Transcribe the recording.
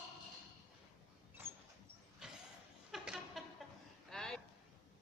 Hayi.